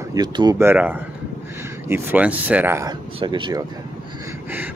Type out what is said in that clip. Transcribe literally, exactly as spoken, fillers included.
Youtubera, influencera, svega živoga.